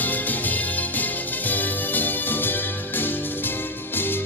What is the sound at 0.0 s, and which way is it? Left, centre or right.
Music, left.